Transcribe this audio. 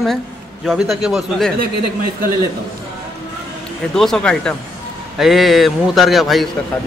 है जो अभी तक ये वसूले हैं। देख, देख, मैं इसका ले लेता हूँ। ये 200 का आइटम। ये मुंह उतर गया भाई उसका खा।